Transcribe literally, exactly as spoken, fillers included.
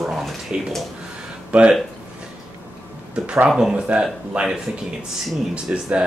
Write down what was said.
On the table. But the problem with that line of thinking, it seems, is that.